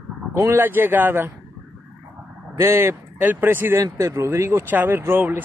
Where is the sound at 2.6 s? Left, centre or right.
Right.